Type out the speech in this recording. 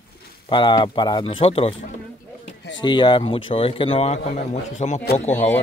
Para nosotros. Sí, ya es mucho. Es que no van a comer mucho, somos pocos ahora.